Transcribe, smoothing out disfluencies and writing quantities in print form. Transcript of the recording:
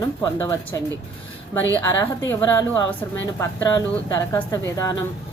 పొందవచ్చండి. మరి అర్హత వివరాలు, అవసరమైన పత్రాలు, దరఖాస్తు విధానం.